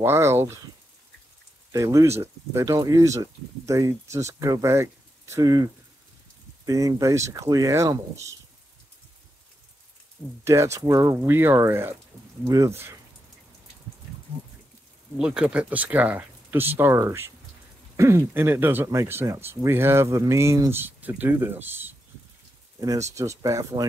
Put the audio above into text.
Wild, they lose it. They don't use it. They just go back to being basically animals. That's where we are at with look up at the sky, the stars, and it doesn't make sense. We have the means to do this, and it's just baffling.